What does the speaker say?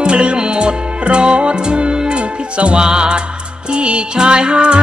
ลืมหมดรส พิศวาสที่ชายหา